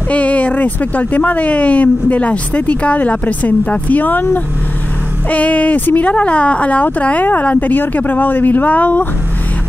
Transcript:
Respecto al tema de la estética, de la presentación, similar a la otra, a la anterior que he probado de Bilbao.